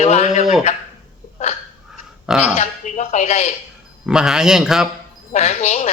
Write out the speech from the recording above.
วางเดี๋ยวมัน จำชื่อบ่ค่อยได้ มหาเฮงครับ มหาเฮงน